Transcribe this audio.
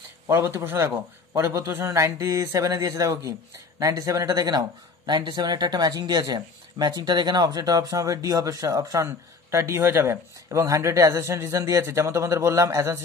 পরবর্তী প্রশ্ন দেখো, পরবর্তী প্রশ্ন 97-এ দিয়েছে, দেখো কি 97 এটা দেখে নাও। 97 এটা একটা ম্যাচিং দিয়েছে, ম্যাচিংটা দেখে নাও, অপশনটা অপশন হবে ডি হবে, অপশনটা ডি হয়ে যাবে। এবং 100-এ অ্যাজারশন রিজন দিয়েছে, যেমন তোমাদের বললাম।